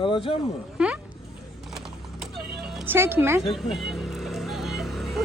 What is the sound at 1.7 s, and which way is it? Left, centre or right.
Typing, centre.